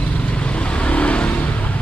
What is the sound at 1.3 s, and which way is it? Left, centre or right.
Vehicle, left.